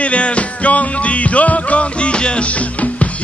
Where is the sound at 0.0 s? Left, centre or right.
Left.